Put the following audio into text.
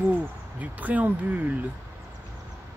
Du préambule.